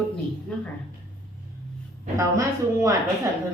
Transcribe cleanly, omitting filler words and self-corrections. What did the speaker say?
นี่เนาะค่ะ เข้ามาสู่งวดว่าซั่นเพิ่น